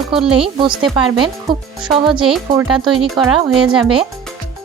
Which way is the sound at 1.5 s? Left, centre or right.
Centre.